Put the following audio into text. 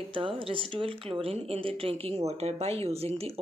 The residual chlorine in the drinking water by using the